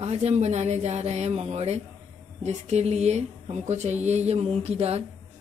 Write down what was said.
आज हम बनाने जा रहे हैं मंगोड़े, जिसके लिए हमको चाहिए ये मूंग की दाल।